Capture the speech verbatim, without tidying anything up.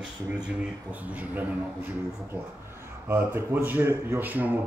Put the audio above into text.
Naši sugrađani posle dužeg vremena uživaju u folkloru. A, takođe, još imamo